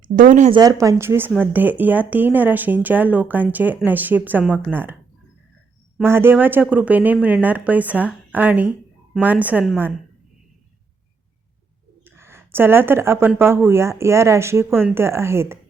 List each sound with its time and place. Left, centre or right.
0.0 s speech: right
0.6 s speech: centre
6.0 s speech: centre
12.0 s speech: centre